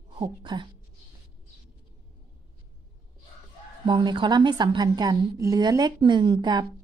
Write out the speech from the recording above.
6 ค่ะ มองในคอลัมน์ให้สัมพันธ์กัน เหลือเลข 1 กับ